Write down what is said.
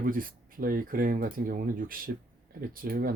내부 디스플레이 그램 같은 경우는 60Hz가.